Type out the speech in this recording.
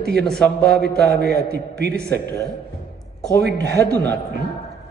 තියෙන සම්භාවිතාවය ඇති පිරිසට කොවිඩ් හැදුනත්.